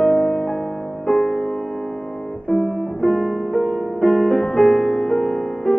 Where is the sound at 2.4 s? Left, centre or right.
Centre.